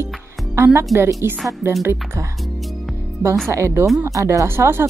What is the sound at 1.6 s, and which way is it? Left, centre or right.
Speech, right.